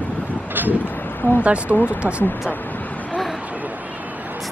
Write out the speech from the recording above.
날씨 너무 좋다 진짜.